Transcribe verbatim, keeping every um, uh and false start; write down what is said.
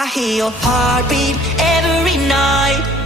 I hear your heartbeat every night.